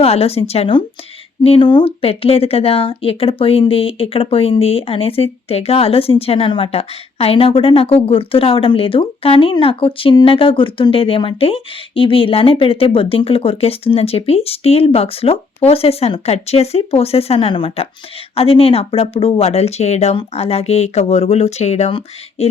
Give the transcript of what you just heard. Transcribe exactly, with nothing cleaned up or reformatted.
ఆలోచించాను. నేను పెట్టలేదు కదా, ఎక్కడ పోయింది ఎక్కడ పోయింది అనేసి తెగ ఆలోచించాను అనమాట. అయినా కూడా నాకు గుర్తు రావడం లేదు. కానీ నాకు చిన్నగా గుర్తుండేది ఏమంటే, ఇవి ఇలానే పెడితే బొద్దింకలు కొరికేస్తుందని చెప్పి స్టీల్ బాక్స్లో పోసేసాను, కట్ చేసి పోసేసాను అనమాట. అది నేను అప్పుడప్పుడు వడలు చేయడం, అలాగే ఇక ఒరుగులు చేయడం.